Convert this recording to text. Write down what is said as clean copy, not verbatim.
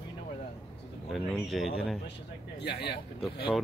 Lawv nuv ntses thiab ne. Tus phaub.